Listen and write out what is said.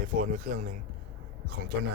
iPhone ไว้เครื่องหนึ่ง ของเจ้านาย